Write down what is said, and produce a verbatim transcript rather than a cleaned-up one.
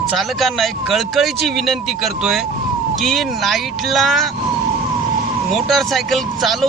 चालकांना एक कळकळीची विनंती करतोय की नाईटला मोटारसायकल चालव.